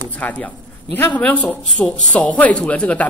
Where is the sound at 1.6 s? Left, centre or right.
Centre.